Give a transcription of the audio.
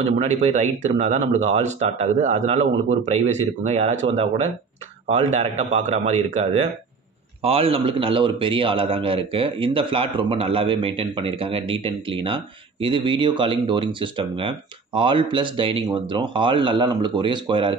கொஞ்சம் முன்னாடி போய் ரைட் திரும்பினா தான் நம்மளுக்கு ஹால் ஸ்டார்ட் ஆகுது. அதனால உங்களுக்கு ஒரு ப்ரைவேசி இருக்குங்க. யாராச்சும் வந்தால் கூட ஹால் டேரெக்டாக பார்க்குற மாதிரி இருக்காது. ஹால் நம்மளுக்கு நல்ல ஒரு பெரிய ஹாலாக தாங்க இருக்குது. இந்த ஃப்ளாட் ரொம்ப நல்லாவே மெயின்டைன் பண்ணியிருக்காங்க, நீட் அண்ட் க்ளீனாக. இது video calling டோரிங் சிஸ்டம்ங்க. Hall plus dining வந்துடும். ஹால் நல்லா நம்மளுக்கு ஒரே ஸ்கொயராக இருக்குது.